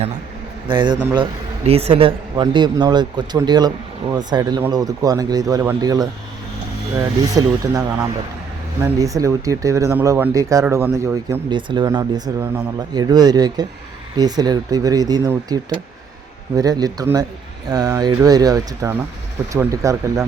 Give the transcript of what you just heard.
അതായത് നമ്മൾ ഡീസൽ വണ്ടി നമ്മൾ കൊച്ചു വണ്ടികൾ സൈഡിൽ നമ്മൾ ഒതുക്കുവാണെങ്കിൽ ഇതുപോലെ വണ്ടികൾ ഡീസൽ ഊറ്റുന്നത് കാണാൻ പറ്റും. എന്നാൽ ഡീസൽ ഊറ്റിയിട്ട് ഇവർ നമ്മൾ വണ്ടിക്കാരോട് വന്ന് ചോദിക്കും, ഡീസൽ വേണോ ഡീസൽ വേണോ എന്നുള്ള. 70 രൂപയ്ക്ക് ഡീസൽ കിട്ടും. ഇവർ ഇതിൽ നിന്ന് ഊറ്റിയിട്ട് ഇവർ ലിറ്ററിന് 70 രൂപ വെച്ചിട്ടാണ് കൊച്ചു വണ്ടിക്കാർക്കെല്ലാം.